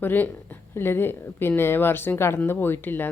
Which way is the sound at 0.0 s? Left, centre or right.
Left.